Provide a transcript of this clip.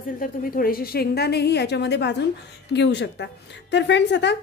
असेल तर तुम्ही थोडेसे शेंगदाणेही याच्यामध्ये भाजून घेऊ शकता. तर फ्रेंड्स, आता